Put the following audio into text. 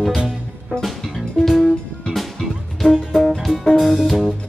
(no speech)